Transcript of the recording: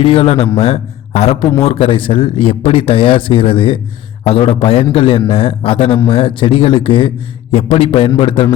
வீடியோவில் நம்ம அரப்பு மோர் கரைசல் எப்படி தயார் செய்கிறது, அதோட பயன்கள் என்ன, அதை நம்ம செடிகளுக்கு எப்படி பயன்படுத்தணும்.